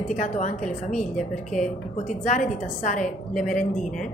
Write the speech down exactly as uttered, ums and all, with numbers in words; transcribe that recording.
Dimenticato anche le famiglie, perché ipotizzare di tassare le merendine.